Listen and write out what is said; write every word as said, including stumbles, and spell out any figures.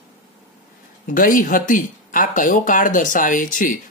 ગઈ હતી, આ કયો કાળ દર્શાવે છે?